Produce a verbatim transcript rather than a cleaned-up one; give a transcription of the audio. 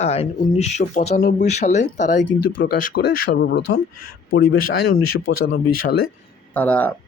আইন উনিশশো পঁচানব্বই সালে তারাই কিন্তু প্রকাশ করে সর্বপ্রথম পরিবেশ আইন উনিশশো পঁচানব্বই সালে তারা।